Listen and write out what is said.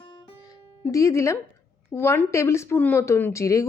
দিয়ে দিলাম 1 table spoon মতন জিরে।